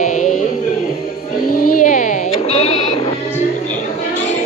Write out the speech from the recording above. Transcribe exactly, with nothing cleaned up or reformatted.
Yay.